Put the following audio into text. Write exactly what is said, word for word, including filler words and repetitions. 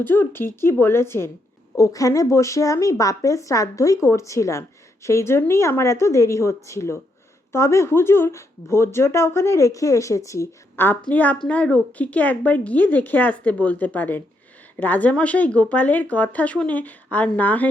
হুজুর ঠিকই বলেছেন, ওখানে বসে আমি বাপের শ্রাদ্ধই করছিলাম, সেই জন্যেই আমার এত দেরি হচ্ছিল। তবে হুজুর, ভোজ্যটা ওখানে রেখে এসেছি, আপনি আপনার রক্ষীকে একবার গিয়ে দেখে আসতে বলতে পারেন। রাজামশাই গোপালের কথা শুনে আর না।